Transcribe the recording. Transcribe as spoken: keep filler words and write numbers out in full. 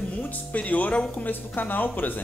Muito superior ao começo do canal, por exemplo.